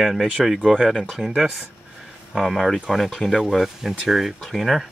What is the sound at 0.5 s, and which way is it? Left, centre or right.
Speech, centre.